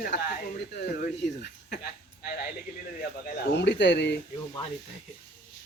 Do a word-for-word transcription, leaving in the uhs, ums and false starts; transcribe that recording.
कोंबडी तर काय राहिले गेलेलं या बघायला. कोंबडीच आहे रे. मान इथं.